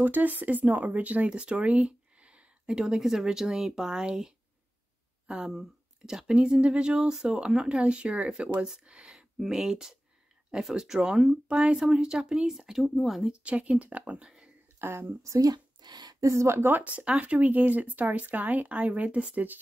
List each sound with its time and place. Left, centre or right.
0.0 s speech: right
9.4 s speech: centre
13.3 s speech: right
14.8 s speech: right
16.2 s speech: right
16.5 s speech: right
16.8 s speech: right